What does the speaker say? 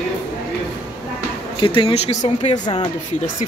Porque tem uns que são pesados, filha. Se